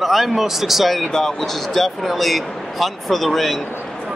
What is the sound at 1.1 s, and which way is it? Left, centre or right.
Speech, centre.